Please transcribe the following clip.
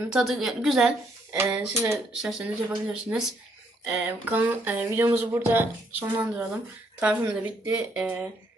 Tadı güzel. Siz de isterseniz yapabilirsiniz. Videomuzu burada sonlandıralım. Tarifim de bitti.